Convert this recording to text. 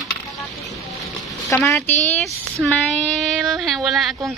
Kamatis, smile. Wala akong